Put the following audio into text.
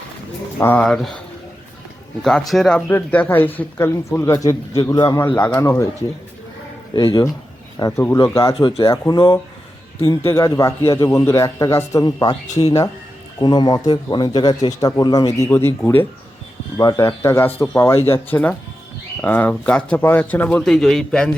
আর গাছের আপডেট দেখাই, শীতকালীন ফুল গাছের যেগুলো আমার লাগানো হয়েছে। এই যে এতগুলো গাছ হয়েছে, এখনও তিনটে গাছ বাকি আছে বন্ধুরা। একটা গাছ তো আমি পাচ্ছিই না কোনো মতে, অনেক জায়গায় চেষ্টা করলাম এদিক ওদিক ঘুরে, বাট একটা গাছ তো পাওয়াই যাচ্ছে না। গাছটা পাওয়া যাচ্ছে না বলতে এই যে এই প্যানজি।